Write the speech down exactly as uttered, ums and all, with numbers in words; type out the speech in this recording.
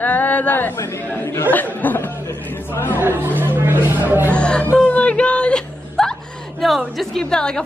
Oh my god. No, just keep that like a